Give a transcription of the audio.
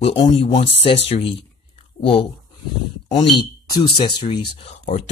With only one accessory. Well, only two accessories or